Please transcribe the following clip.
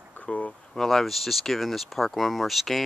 Cool. Well, I was just giving this park one more scan.